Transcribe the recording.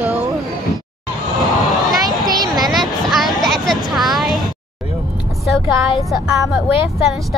Go. 19 minutes and it's a tie. So guys, we're finished.